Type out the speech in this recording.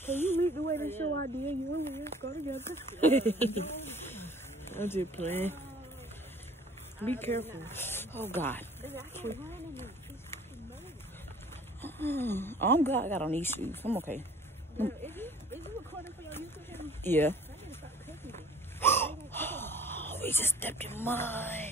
Can you lead the way to show idea? You and Liz go together. I'm just playing. Be careful. Oh God. Oh, I'm glad I got on these shoes. I'm okay. Is you recording for your YouTube channel? Yeah. We just stepped in mud.